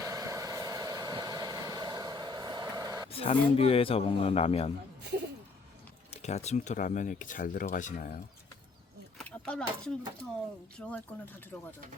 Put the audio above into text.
산view에서 먹는 라면. 이렇게 아침부터 라면이 이렇게 잘 들어가시나요? 아빠도 아침부터 들어갈 거는 다 들어가잖아.